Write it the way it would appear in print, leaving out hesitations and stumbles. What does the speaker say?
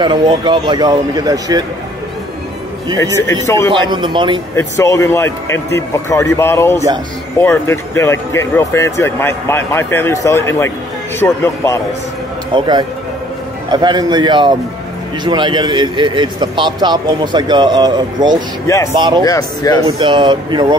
Kind of walk up like, oh, let me get that shit. It's sold in like the money. It's sold in like empty Bacardi bottles. Yes. Or if they're like getting real fancy, like my family will sell it in like short milk bottles. Okay. I've had in the usually when I get it, it's the pop top, almost like a Grolsch bottle. Yes, yes. With the, you know,